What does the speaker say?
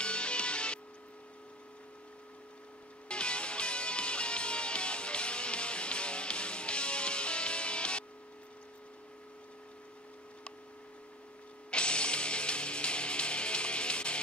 (no speech)